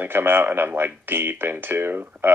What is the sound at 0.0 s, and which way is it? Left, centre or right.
Speech, right.